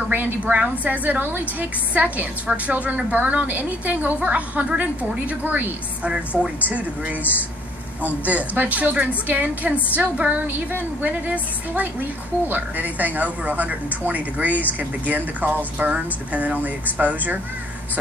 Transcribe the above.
Randy Brown says it only takes seconds for children to burn on anything over 140 degrees. 142 degrees on this. But children's skin can still burn even when it is slightly cooler. Anything over 120 degrees can begin to cause burns depending on the exposure.